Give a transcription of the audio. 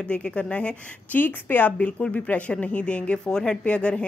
दे के करना है। चीक्स पे आप बिल्कुल भी प्रेशर नहीं देंगे। फोरहेड पे अगर है।